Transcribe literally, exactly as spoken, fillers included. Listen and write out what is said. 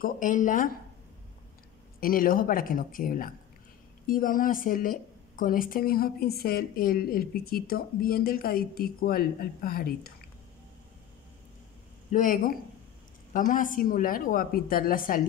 En la, en el ojo para que no quede blanco. Y vamos a hacerle con este mismo pincel el, el piquito bien delgaditico al, al pajarito. Luego vamos a simular o a pintar las alitas.